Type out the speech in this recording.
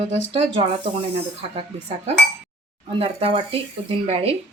ಅದಷ್ಟು ಜೋಳ ತೊಗೊಂಡೇನಿ ಅದಕ್ಕೆ ಹಾಕಕ್ಕೆ ಬೀಸಾಕ. ಒಂದು ಅರ್ಧ ವಾಟಿ ಉದ್ದಿನ ಬ್ಯಾಳೆ.